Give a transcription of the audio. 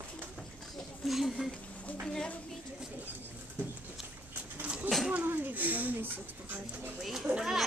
What's 176 divided? Wait, what?